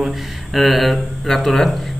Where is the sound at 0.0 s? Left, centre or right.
Centre.